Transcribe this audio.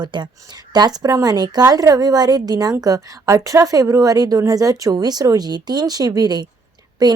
होत्या. त्याचप्रमाणे काल रविवारी दिनांक 18 फेब्रुवारी 2024 रोजी तीन शिबिरे.